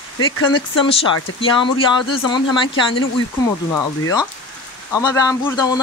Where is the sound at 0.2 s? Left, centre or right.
Centre.